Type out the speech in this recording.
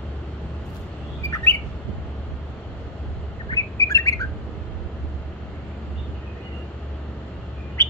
(no speech)